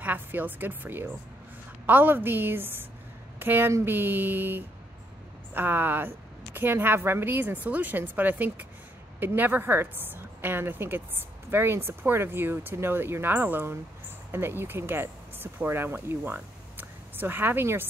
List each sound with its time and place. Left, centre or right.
0.0 s a woman's voice: right